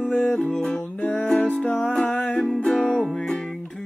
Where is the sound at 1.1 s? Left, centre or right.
Left.